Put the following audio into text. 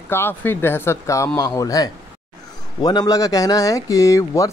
काफ़ी दहशत का माहौल है। वन अमला का कहना है कि वर्ष।